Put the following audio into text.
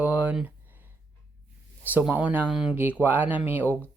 So mao nang gikuhaan nami og.